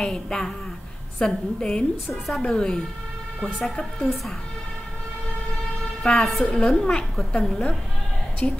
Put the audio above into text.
Đã dẫn đến sự ra đời của giai cấp tư sản và sự lớn mạnh của tầng lớp trí.